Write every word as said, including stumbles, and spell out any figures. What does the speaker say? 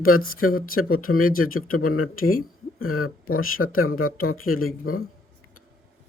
আজকে হচ্ছে প্রথমে যে যুক্তবর্ণটি পর সাথে আমরা তকে লিখব।